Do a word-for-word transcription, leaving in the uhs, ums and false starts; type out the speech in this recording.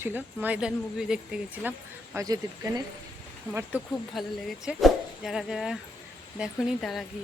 ছিল ময়দান মুভি দেখতে গেছিলাম অজয় দেবগানের। আমার তো খুব ভালো লেগেছে। যারা যারা দেখোনি তারা গিয়ে।